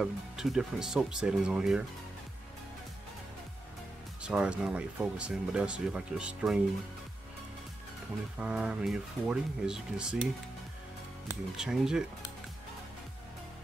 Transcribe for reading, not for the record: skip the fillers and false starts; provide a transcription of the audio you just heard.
Have two different soap settings on here. Sorry, it's not like focusing, but that's your stream 25 and your 40. As you can see, you can change it.